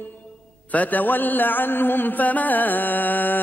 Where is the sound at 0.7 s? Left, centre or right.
Left.